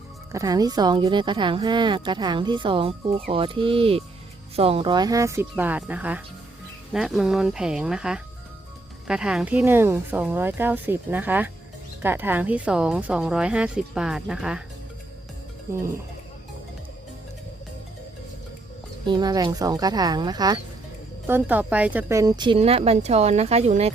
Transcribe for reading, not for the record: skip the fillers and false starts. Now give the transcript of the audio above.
กระถางที่2อยู่ในกระถาง5กระถางที่2ปูขอที่250 บาทนะคะณเมืองนนท์แผงนะคะ กระถางที่1 290นะคะ กระถางที่2 250 บาทนะคะ นี่ มีมาแบ่ง2กระถางนะคะ ต้นต่อไปจะเป็นชินนะบัญชรนะคะ อยู่ใน